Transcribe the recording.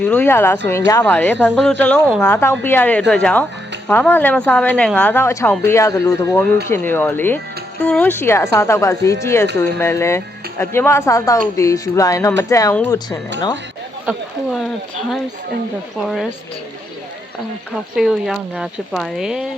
ယူလို့ရလားဆိုရင်ရပါတယ်ဘန်ဂလိုတစ်လုံးကို9000ပေးရတဲ့အတွက်ကြောင့်ဘာမှလည်းမစားဘဲနဲ့9000အချောင်ပေးရသလိုသဘောမျိုးဖြစ်နေတော့လေသူတို့ရှိကအစားသောက်ကဈေးကြီးရဆိုရင်လည်းအပြင်မအစားသောက်တွေယူလာရင်တော့မတန်ဘူးလို့ထင်တယ်နော်အခုက Times in the Forest ကာဖေးကိုရောက်နေတာဖြစ်ပါတယ်။